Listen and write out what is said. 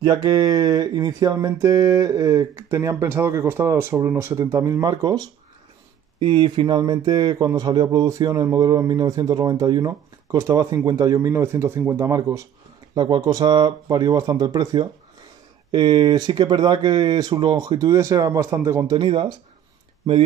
Ya que inicialmente tenían pensado que costara sobre unos 70.000 marcos y finalmente cuando salió a producción el modelo en 1991 costaba 51.950 marcos, la cual cosa varió bastante el precio. Sí que es verdad que sus longitudes eran bastante contenidas, medían